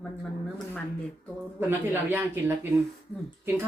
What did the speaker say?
มันเนื้อมันมันเด็กตัว ตอนนั้นที่เราย่างกินแล้วกิน อืม กินข้าว